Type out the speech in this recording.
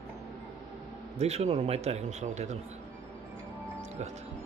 Dă-i sonorul mai tare, că nu se aude deloc. Gata.